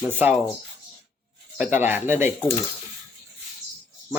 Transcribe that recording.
มื้อเช้าไปตลาดแล้วได้กุ้ง